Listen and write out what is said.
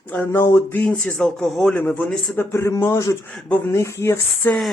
Наодинці з алкоголями, вони себе переможуть, бо в них є все.